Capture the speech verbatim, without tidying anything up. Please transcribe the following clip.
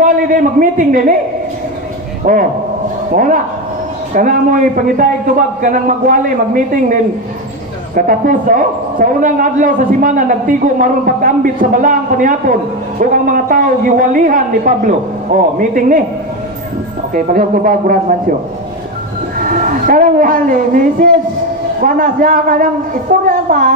Wali din mag-meeting din eh. Oh, mao na. Kana mo pangitaig tubag kanang magwali mag-meeting din. Katapos oh, sa unang adlaw sa semana nagtigo maron pag-ambit sa balaang panihapon ug ang mga tao giwalihan ni Pablo. Oh, meeting ni. Okay, palihog tubag Brad Mancio. Kanang wali message. Wana siya kanang istorya pa.